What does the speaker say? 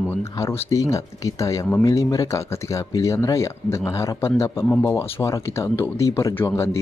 Namun harus diingat, kita yang memilih mereka ketika pilihan raya dengan harapan dapat membawa suara kita untuk diperjuangkan di